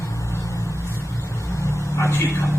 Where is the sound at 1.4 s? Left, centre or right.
Left.